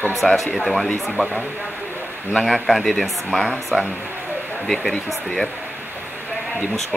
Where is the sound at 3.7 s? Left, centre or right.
Right.